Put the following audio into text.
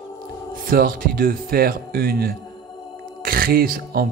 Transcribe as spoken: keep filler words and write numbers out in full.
Sorti de faire une crise en.